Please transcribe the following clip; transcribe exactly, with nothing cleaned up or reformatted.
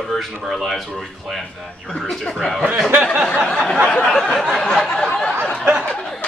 Version of our lives where we planned that and you rehearsed it for hours.